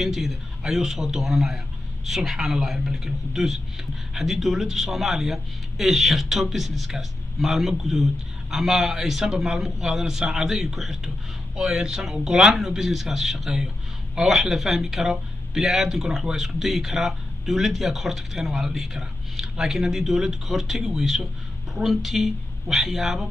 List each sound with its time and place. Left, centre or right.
0.0 s speech: centre